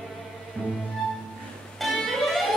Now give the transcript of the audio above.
(no speech)